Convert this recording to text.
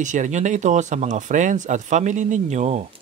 I-share nyo na ito sa mga friends at family ninyo.